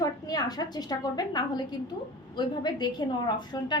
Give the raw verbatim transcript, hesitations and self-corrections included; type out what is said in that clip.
নিয়ে আসার চেষ্টা করবেন, না হলে কিন্তু ওইভাবে দেখে নেওয়ার অপশনটা।